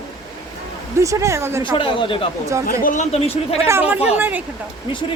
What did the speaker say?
200 টাকা গজের। 200 টাকা গজের কাপড়। মানে বললাম তো মিশুরি থেকে ওটা আমার জন্যই রেখে দাও। মিশুরি।